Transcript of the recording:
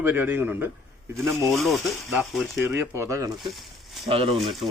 പരിപാടിയും കൂടെ. ഇതിന്റെ മുകളിലോട്ട് ദാ ഒരു ചെറിയ പൊത കണക്ക് ശകലം ഒന്നിട്ട്.